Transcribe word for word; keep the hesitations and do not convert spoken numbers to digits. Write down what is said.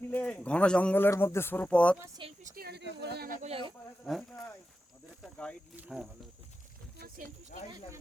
ঘন জঙ্গলের মধ্যে সরু পথ। হ্যাঁ হ্যাঁ।